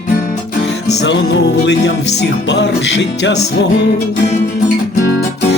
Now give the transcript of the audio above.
За оновленням всіх барв життя свого.